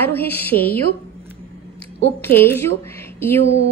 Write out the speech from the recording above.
O recheio, o queijo e o